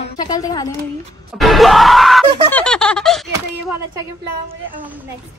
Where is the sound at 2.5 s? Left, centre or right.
Centre.